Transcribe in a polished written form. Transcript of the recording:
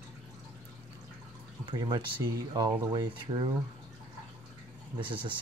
You can pretty much see all the way through. This is a